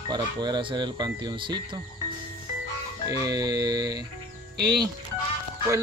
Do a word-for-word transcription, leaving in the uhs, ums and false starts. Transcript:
Para poder hacer el panteoncito. Eh, y pues.